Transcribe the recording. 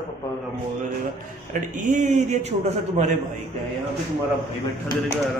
पापा का काम होगा करेगा। एंड ये एरिया छोटा सा तुम्हारे भाई का है, यहाँ पे तुम्हारा भाई बैठा करेगा।